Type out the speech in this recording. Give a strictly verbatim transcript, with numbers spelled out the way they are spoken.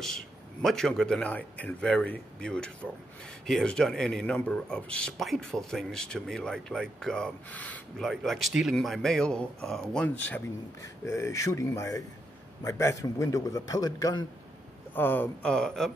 Much younger than I and very beautiful. He has done any number of spiteful things to me, like like um, like like stealing my mail uh, once, having uh, shooting my my bathroom window with a pellet gun. Um, uh, uh,